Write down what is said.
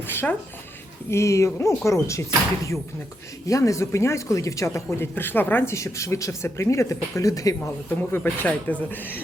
І, ну, коротший цей підюбник. Я не зупиняюсь, коли дівчата ходять. Прийшла вранці, щоб швидше все приміряти, поки людей мало. Тому вибачайте за.